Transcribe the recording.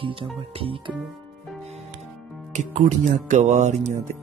جاواں ٹھیک میں۔ کہ کڑیاں کواریاں تے۔